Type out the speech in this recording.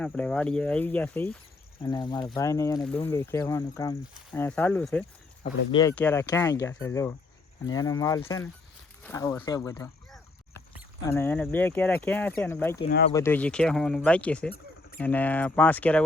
આપણે વાડીએ આવી ગયા છે અને મારા ભાઈને એને ડુંગળી ખેવાનું કામ અહીંયા ચાલુ છે. આપણે બે કેરા ક્યાં ગયા છે જો, અને એનો માલ છે ને આવો છે બધો. અને એને બે કેરા ક્યાં છે અને બાકીનું આ બધું જે ખેવાનું બાકી છે. અને પાંચ કેરા.